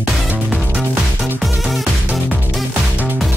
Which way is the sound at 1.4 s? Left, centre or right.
Centre.